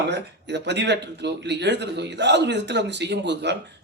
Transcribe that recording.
இதை பதிவேற்றுறதோ இல்லை எழுதுறதோ ஏதாவது ஒரு விதத்தில் வந்து செய்யும்போது தான்.